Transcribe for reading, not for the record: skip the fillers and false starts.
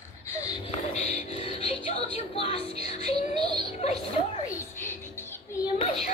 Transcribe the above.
I told you, boss, I need my stories. They keep me in my